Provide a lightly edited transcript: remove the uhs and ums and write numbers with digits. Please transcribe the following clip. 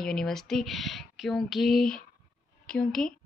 University, क्योंकि।